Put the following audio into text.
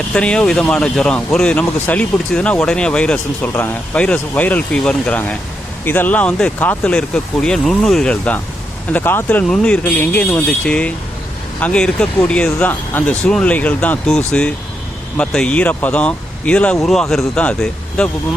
எத்தனையோ விதமான ஜுரம். ஒரு நமக்கு சளி பிடிச்சதுன்னா உடனே வைரஸ்ன்னு சொல்கிறாங்க, வைரல் ஃபீவருங்கிறாங்க. இதெல்லாம் வந்து காற்றுல இருக்கக்கூடிய நுண்ணுயிர்கள் தான். அந்த காற்றுல நுண்ணுயிர்கள் எங்கேருந்து வந்துச்சு? அங்கே இருக்கக்கூடியது தான் அந்த சூழ்நிலைகள் தான். தூசு, மற்ற ஈரப்பதம், இதில் உருவாகிறது தான் அது. இந்த.